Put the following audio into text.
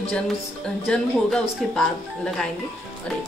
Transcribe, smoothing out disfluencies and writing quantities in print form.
जन्म होगा उसके बाद लगाएंगे। और एक।